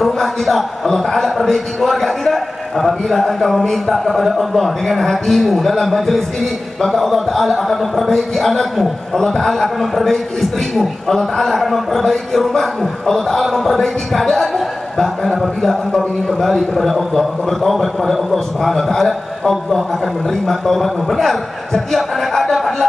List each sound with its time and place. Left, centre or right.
0.0 s a man's voice: centre